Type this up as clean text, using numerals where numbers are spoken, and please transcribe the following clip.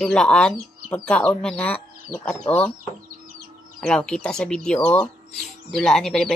Dulaan, pagkaon man na, look at oh. Alaw, kita sa video oh. Dulaan ni Bali.